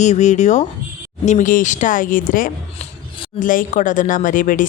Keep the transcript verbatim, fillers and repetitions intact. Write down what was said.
ಈ ವಿಡಿಯೋ ನಿಮಗೆ ಇಷ್ಟ ಆಗಿದ್ದರೆ ಒಂದು ಲೈಕ್ ಕೊಡೋದನ್ನು ಮರಿಬೇಡಿ.